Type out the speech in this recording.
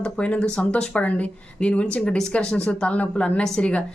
పోయినందుకు సంతోషపడండి. దీని గురించి ఇంకా డిస్కషన్స్, తలనొప్పులు అన్నెసరీగా.